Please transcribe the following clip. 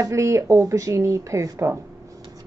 Lovely aubergine purple.